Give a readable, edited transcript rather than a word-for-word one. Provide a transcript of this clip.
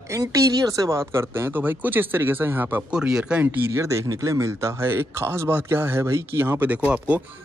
Interior से बात करते हैं तो भाई कुछ इस तरीके से यहाँ पे आपको रियर का इंटीरियर देखने के लिए मिलता है। एक खास बात क्या है भाई कि यहाँ पे देखो आपको